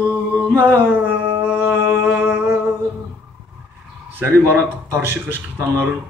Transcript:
Seni bana karşı kışkırtanların.